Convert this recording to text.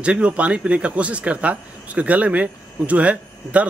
जब भी वो पानी पीने का कोशिश करता है उसके गले में जो है दर्द।